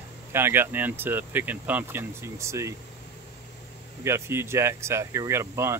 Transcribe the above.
Kind of gotten into picking pumpkins. You can see we got a few jacks out here. We got a bunch.